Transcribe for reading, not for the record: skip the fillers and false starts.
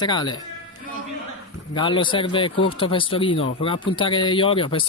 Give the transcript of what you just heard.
Laterale. Gallo serve corto per Storino, prova a puntare Iorio, per